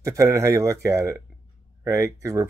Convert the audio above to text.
Depending on how you look at it, right? Because we're